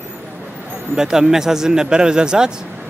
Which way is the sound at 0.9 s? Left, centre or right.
Centre.